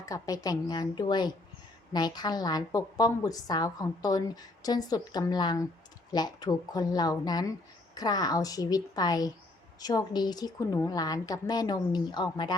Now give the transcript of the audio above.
กลับไปแต่งงานด้วย นายท่านหลานปกป้องบุตรสาวของตนจนสุดกำลัง และถูกคนเหล่านั้นฆ่าเอาชีวิตไป โชคดีที่คุณหนูหลานกับแม่นมหนีออกมาได้